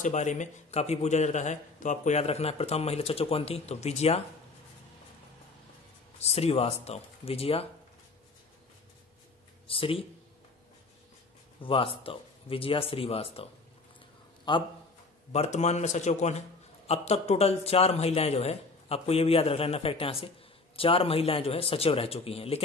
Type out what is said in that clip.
के बारे में काफी पूछा जाता है, तो आपको याद रखना है प्रथम महिला सचिव कौन थी, तो विजया श्रीवास्तव। विजया श्रीवास्तव, विजया श्रीवास्तव। अब वर्तमान में सचिव कौन है? अब तक टोटल 4 महिलाएं जो है, आपको ये भी याद रखना है फैक्ट यहाँ से, 4 महिलाएं जो है सचिव रह चुकी हैं। लेकिन।